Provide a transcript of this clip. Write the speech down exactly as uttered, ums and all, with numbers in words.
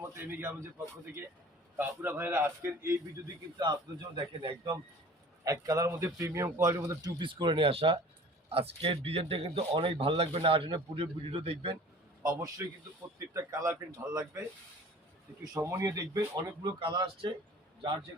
এমি গার্মেন্টসের পক্ষ থেকে। কাপুরা ভাইরা, আজকের এই ভিডিওটি কিন্তু আপনার জন্য দেখেন একদম এক কালার মধ্যে প্রিমিয়াম কোয়ালিটির মধ্যে টু পিস করে নিয়ে আসা। আজকের ডিজাইনটা কিন্তু অনেক ভালো লাগবে, না জন্য পুরো ভিডিওটা দেখবেন, অবশ্যই কিন্তু প্রত্যেকটা কালার প্রিন্ট ভালো লাগবে। একটু সময় নিয়ে দেখবেন, অনেকগুলো কালার আসছে, যার যে।